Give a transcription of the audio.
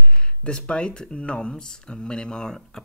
Despite gnomes and many more.